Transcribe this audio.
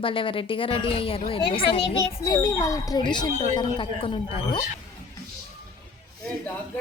భలే వెరైటీగా రెడీ అయ్యారు. Yellow sari maybe వాళ్ళ ట్రెడిషన్ ప్రకారం కట్టుకొని ఉంటారు.